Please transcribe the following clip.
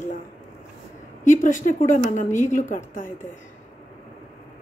ಈ ಪ್ರಶ್ನೆ ಕೂಡ ನನ್ನನ್ನು ಈಗಲೂ ಕಾಡ್ತಾ ಇದೆ.